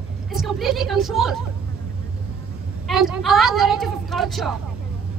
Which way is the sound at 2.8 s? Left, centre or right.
Centre.